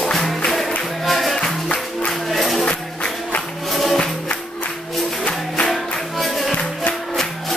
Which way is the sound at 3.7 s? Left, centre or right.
Centre.